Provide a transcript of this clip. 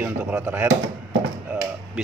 Untuk rotor head.